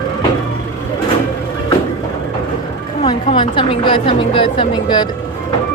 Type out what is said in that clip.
Come on, come on, something good, something good, something good.